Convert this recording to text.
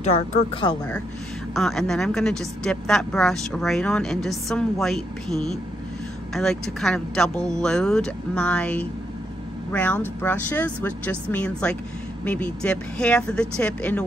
Darker color. And then I'm going to just dip that brush right on into some white paint. I like to kind of double load my round brushes, which just means like maybe dip half of the tip into